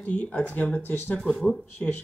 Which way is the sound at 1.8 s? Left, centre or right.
Left.